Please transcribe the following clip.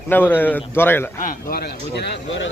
என்ன ஒரு துறையில்?